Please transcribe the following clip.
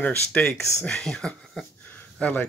Steaks. I like.